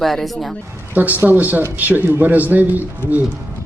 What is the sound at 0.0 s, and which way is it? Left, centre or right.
Speech, centre.